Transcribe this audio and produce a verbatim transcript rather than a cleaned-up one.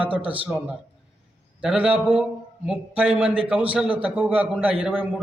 నాతో టచ్లో ఉన్నారు. దాదాపు ముప్పై మంది కౌన్సిలర్లు తక్కువ కాకుండా ఇరవై మూడు.